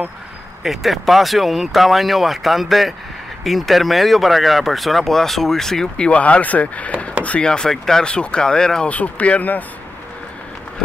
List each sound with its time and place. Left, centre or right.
0.7 s speech: centre
5.9 s speech: left
7.4 s speech: centre
8.8 s speech: left